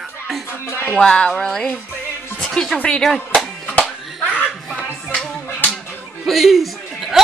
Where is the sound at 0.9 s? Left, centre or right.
Centre.